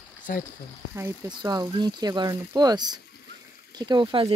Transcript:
Certo, filho. Aí, pessoal, vim aqui agora no poço. O que que eu vou fazer?